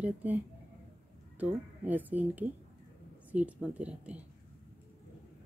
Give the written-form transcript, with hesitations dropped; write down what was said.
रहते हैं, तो ऐसे इनके सीड्स बनते रहते हैं।